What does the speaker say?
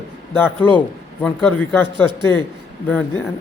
દાખલો વણકર વિકાસ ટ્રસ્ટે.